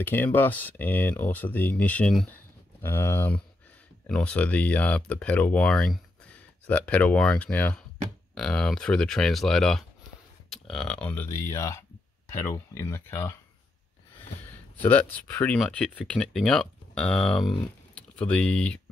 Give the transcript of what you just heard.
The CANbus and also the ignition, and also the pedal wiring. So that pedal wiring's now through the translator onto the pedal in the car. So that's pretty much it for connecting up. For the